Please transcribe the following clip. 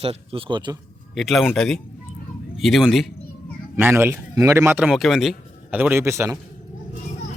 Sir చూసుకోవచ్చు, ఇట్లా ఉంటుంది. ఇది ఉంది మాన్యువల్. ముంగటి మాత్రం ఓకే ఉంది, అది కూడా చూపిస్తాను.